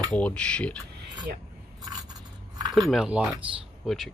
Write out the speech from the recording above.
Hoard shit. Yep. Could mount lights, which it